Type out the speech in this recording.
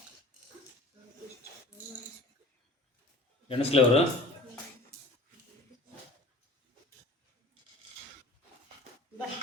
ಎಣಿಸ್ಲಿ ಅವರು.